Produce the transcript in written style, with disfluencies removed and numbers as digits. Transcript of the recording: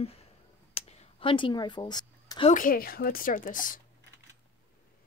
Hunting rifles. Okay, let's start this.